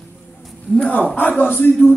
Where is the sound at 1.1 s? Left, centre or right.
Left.